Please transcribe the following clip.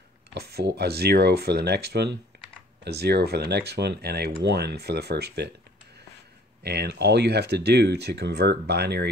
A 0 for the next one, a 0 for the next one, and a 1 for the first bit. And all you have to do to convert binary